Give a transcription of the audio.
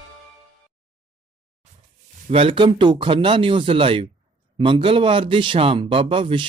Welcome to Khanna News Live. منگلوار دی شام بابا وش۔